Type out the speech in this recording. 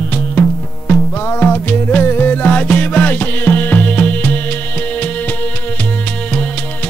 Bọ̀rọ̀kìnní Lájí Bàṣírù.